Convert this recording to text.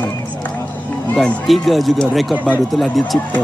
Dan tiga juga rekod baru telah dicipta.